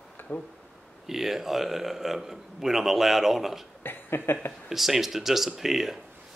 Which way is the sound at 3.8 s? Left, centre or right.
Left.